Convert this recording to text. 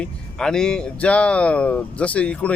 आणि ज्या जसे इकडून.